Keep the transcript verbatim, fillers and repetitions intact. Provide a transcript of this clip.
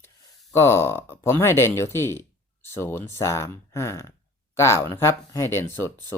ก็ผมให้เด่นอยู่ที่ ศูนย์ สาม ห้า เก้า นะครับ ให้เด่นสุด